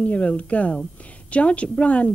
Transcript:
Year-old girl. Judge Brian